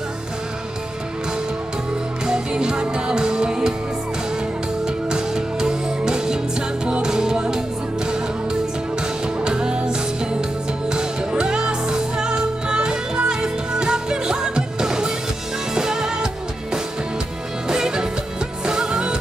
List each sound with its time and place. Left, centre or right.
2.2 s music: centre
4.8 s music: centre
9.4 s music: right
17.6 s music: centre